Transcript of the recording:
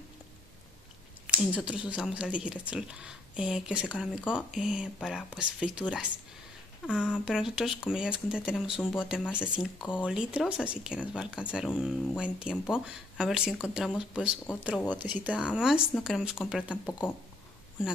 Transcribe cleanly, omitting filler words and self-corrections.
Y nosotros usamos el de girasol, que es económico, para pues frituras. Pero nosotros, como ya les conté, tenemos un bote más de 5 litros, así que nos va a alcanzar un buen tiempo. A ver si encontramos pues otro botecito más. No queremos comprar tampoco una